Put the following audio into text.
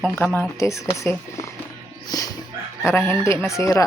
Kong kamatis kasi para hindi masira.